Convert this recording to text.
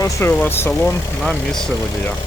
Запрошую вас в салон на місце водія.